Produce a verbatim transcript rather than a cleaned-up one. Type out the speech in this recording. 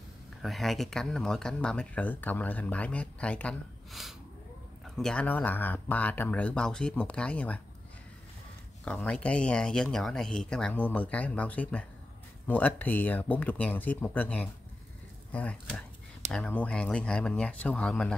Rồi hai cái cánh, mỗi cánh ba mét rưỡi, cộng lại thành bảy mét hai cánh. Giá nó là ba trăm rưỡi bao ship một cái nha bạn. Còn mấy cái vớn nhỏ này thì các bạn mua mười cái mình bao ship nè. Mua ít thì bốn mươi ngàn ship một đơn hàng. Các bạn. Rồi, bạn nào mua hàng liên hệ mình nha. Số hội mình là.